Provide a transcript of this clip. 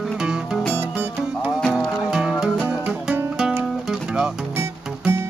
Là.